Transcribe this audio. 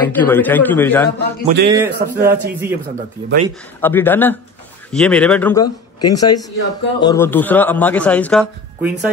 Thank you भाई, thank you मेरी जान। मुझे सबसे ज्यादा चीज़ ही ये पसंद आती है भाई। अब ये डन है, ये मेरे बेडरूम का किंग साइज और वो दूसरा अम्मा के साइज का क्वीन साइज।